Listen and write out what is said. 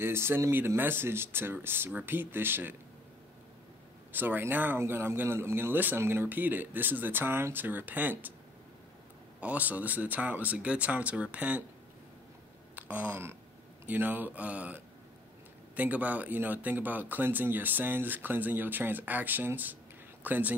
Is sending me the message to repeat this shit. So right now I'm gonna listen. I'm gonna repeat it. This is the time to repent. Also, this is the time. It's a good time to repent. Think about cleansing your sins, cleansing your transactions, cleansing.